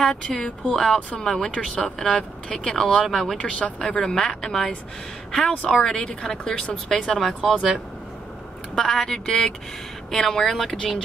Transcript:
Had to pull out some of my winter stuff, and I've taken a lot of my winter stuff over to Matt and my house already to kind of clear some space out of my closet. But I had to dig, and I'm wearing like a jean